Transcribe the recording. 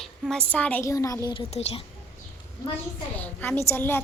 मग साड्या घेऊन आली ऋतुजा. आम्ही चाललोय.